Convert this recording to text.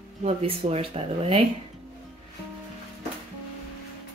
Love these floors, by the way.